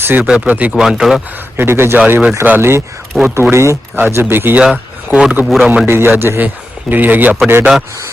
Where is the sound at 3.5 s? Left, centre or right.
Right.